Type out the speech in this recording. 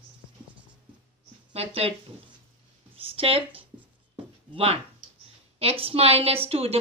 Method 2. Step 1. X minus 2, the